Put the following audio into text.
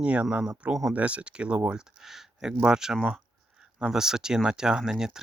На напругу 10 кВ. Як бачимо, на висоті натягнені.